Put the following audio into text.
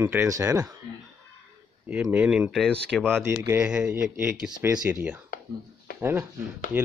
Entrance है ना, ये मेन एंट्रेंस के बाद ये गए हैं एक स्पेस एरिया है ना। ये।